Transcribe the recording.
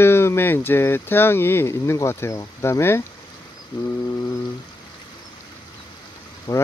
이제 태양이 있는 것 같아요. 그 다음에.